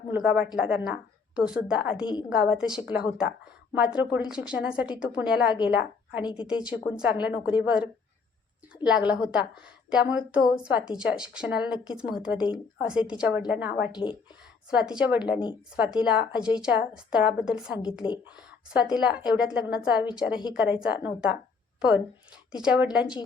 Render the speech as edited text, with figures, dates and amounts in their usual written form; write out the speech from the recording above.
मुलगा वाटला त्यांना. तोसुद्धा आधी गावातच शिकला होता. मात्र पुढील शिक्षणासाठी तो पुण्याला गेला आणि तिथे शिकून चांगल्या नोकरीवर लागला होता. त्यामुळे तो स्वातीच्या शिक्षणाला नक्कीच महत्त्व देईल असे तिच्या वडिलांना वाटले. स्वातीच्या वडिलांनी स्वातीला अजयच्या स्थळाबद्दल सांगितले. स्वातीला एवढ्यात लग्नाचा विचारही करायचा नव्हता. पण तिच्या वडिलांची.